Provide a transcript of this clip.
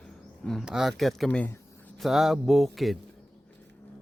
Aakyat kami sa bukid.